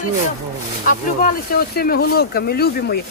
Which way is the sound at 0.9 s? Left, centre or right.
Left.